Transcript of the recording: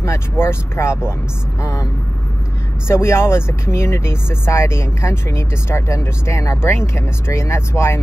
Much worse problems. So we all as a community, society, and country need to start to understand our brain chemistry, and that's why in